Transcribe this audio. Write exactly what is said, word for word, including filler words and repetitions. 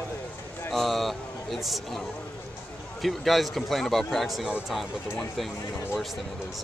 Uh, it's, you know, people, guys complain about practicing all the time, but the one thing, you know, worse than it is.